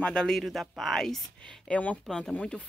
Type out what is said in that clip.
Chamada lírio da paz. É uma planta muito